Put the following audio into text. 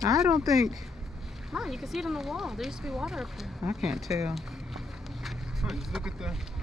I don't think. Mom, you can see it on the wall. There used to be water up here. I can't tell. Huh, just look at the.